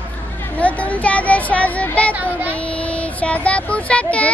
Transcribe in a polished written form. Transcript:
নতুন সাজে সাজবে তুমি সাদা পোশাকে।